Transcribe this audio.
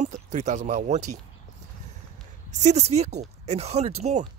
3,000 mile warranty. See this vehicle and hundreds more.